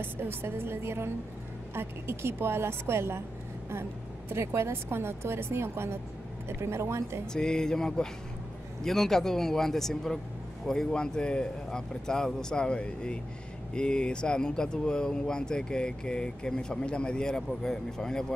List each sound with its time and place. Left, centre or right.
0.0 s a woman's voice: right
4.3 s speech: right
7.3 s speech: centre